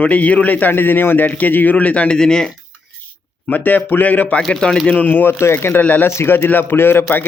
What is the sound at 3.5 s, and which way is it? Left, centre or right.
Speech, left.